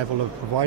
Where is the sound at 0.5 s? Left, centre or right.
Right.